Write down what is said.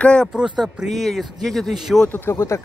Какая просто прелесть. Едет еще тут какой-то.